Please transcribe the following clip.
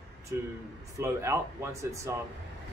to flow out once it's